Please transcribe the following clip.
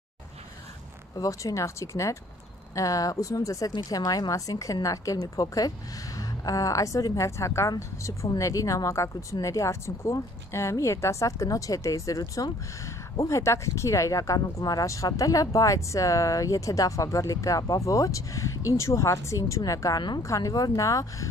Ողջույն աղջիկներ, ուզում եմ ձեզ հետ մի թեմայի մասին քննարկել մի փոքր։ Այսօր իմ հերթական շփումների, նամակագրությունների արդյունքում մի երիտասարդ կնոջ հետ էի զրուցում, ում հետաքրքիր է իրականում գումար աշխատելը, բայց եթե դա Ֆաբերլիկը, ապա ոչ։ Ինչու հարցը ինչու՞մն է կայանում, քանի որ նա